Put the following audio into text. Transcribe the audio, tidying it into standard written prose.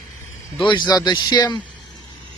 Дощ за дощем.